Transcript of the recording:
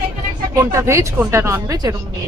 কোনটা ভেজ কোনটা non veg এরকম নিয়ে।